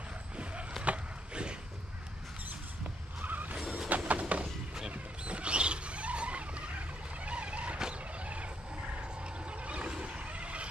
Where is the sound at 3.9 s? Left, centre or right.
Right.